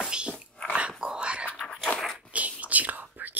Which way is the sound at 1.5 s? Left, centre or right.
Centre.